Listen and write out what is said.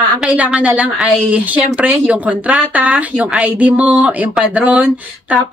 Ang kailangan na lang ay, syempre, yung kontrata, yung ID mo, yung padron, tapos